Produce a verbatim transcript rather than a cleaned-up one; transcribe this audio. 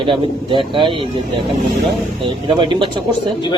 এটা আমি দেখাই, এই যে দেখেন বন্ধুরা, এটা ভাই ডিম বাচ্চা করছে? জি ভাই।